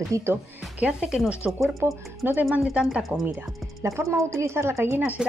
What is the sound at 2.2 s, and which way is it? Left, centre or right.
Speech, right.